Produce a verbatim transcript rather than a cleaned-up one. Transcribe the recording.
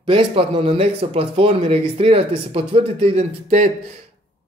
Besplatno na Nexo platformi, registrirajte se, potvrdite identitet.